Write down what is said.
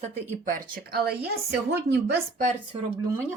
І перчик. Але я сьогодні без перцю роблю. Мені